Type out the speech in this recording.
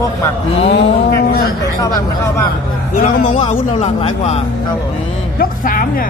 วกหมัด แข้งเตะเข้าบ้างไม่เข้าบ้าง คือเราก็มองว่าอาวุธเราหลากหลายกว่า ครับผม ยก3เนี่ย